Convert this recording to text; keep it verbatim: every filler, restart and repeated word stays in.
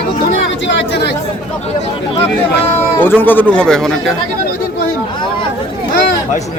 ওজন কতটুকু হবে এখন এটা?